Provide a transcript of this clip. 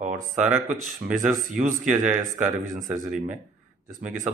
और सारा कुछ मेजर्स यूज़ किया जाए scar revision surgery में, जिसमें कि सब।